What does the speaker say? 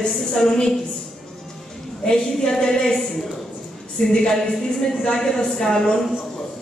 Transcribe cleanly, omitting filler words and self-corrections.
Θεσσαλονίκης. Έχει διατελέσει συνδικαλιστής με τη ΔΑΚΕ Δασκάλων.